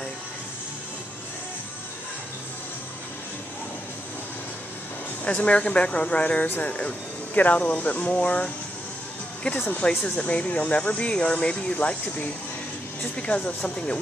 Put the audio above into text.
As American Backroad Riders, get out a little bit more, get to some places that maybe you'll never be, or maybe you'd like to be, just because of something that